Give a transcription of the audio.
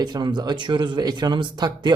Ekranımızı açıyoruz ve ekranımız tak diye